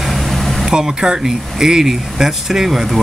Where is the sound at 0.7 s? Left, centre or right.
Right.